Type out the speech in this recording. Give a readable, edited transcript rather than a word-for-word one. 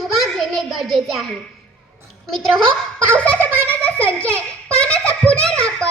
सहभाग घेणे गरजेचे आहे. मित्र हो, पावसाच्या पाण्याचा संचय, पाण्याचा पुनर्वापर.